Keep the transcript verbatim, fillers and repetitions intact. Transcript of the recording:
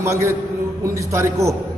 मांगे उन्नीस तारीख को।